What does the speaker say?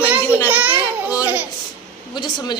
मेहंदी बना रहे थे और मुझे समझ।